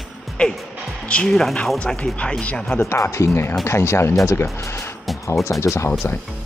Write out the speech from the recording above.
哎，居然豪宅可以拍一下它的大厅哎，然后看一下人家这个，哦，豪宅就是豪宅。